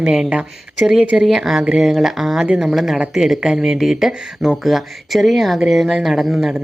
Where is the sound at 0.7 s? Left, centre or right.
Centre.